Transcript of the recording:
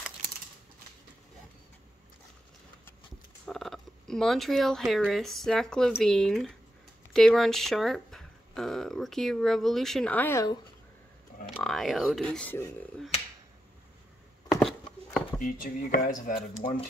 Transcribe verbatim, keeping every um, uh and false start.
Uh, Montrezl Harris, Zach LaVine, Day'Ron Sharpe, uh, Rookie Revolution Ayo. Ayo Dosunmu. Each of you guys have added one.